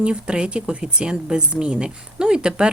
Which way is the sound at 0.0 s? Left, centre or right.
Right.